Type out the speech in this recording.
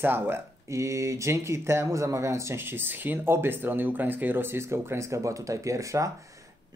Całe. I dzięki temu, zamawiając części z Chin, obie strony, ukraińska i rosyjska, ukraińska była tutaj pierwsza,